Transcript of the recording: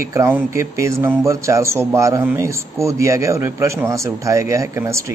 Crown के page number 412 में इसको दिया गया और ये प्रश्न वहां से उठाया गया है केमिस्ट्री।